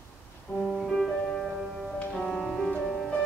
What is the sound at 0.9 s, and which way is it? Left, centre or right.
Music, centre.